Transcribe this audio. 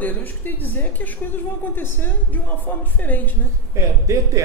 Eu escutei dizer que as coisas vão acontecer de uma forma diferente, né? DTA.